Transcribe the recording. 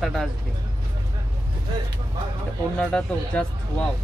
আসবে। ওড়নাটা তো জাস্ট ওয়াও।